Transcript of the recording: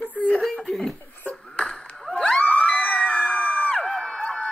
What are you thinking?